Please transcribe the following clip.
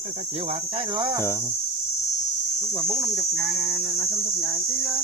Cả triệu bạc trái nữa. Dạ. Lúc mà 40-50 ngàn, 50 ngàn ký đó.